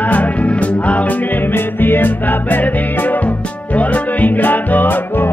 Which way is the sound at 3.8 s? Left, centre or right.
Left.